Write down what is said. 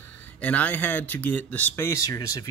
And I had to get the spacers. If